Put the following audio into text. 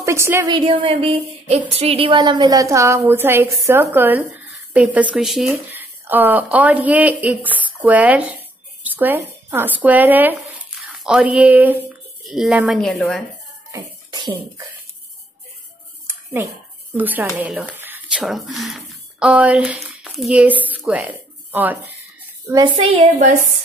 पिछले वीडियो में भी एक 3D वाला मिला था, वो था एक circle paper squishy, और ये एक स्क्वायर, हाँ स्क्वायर है, और ये लेमन येलो है I think, नहीं दूसरा वाला येलो, छोड़ो। और ये स्क्वायर, और वैसे ही है बस।